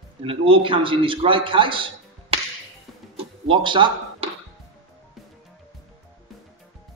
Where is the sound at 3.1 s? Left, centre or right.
Centre.